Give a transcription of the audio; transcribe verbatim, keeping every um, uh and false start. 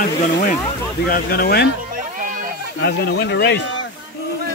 Gonna win. You guys gonna win? I was gonna win the race.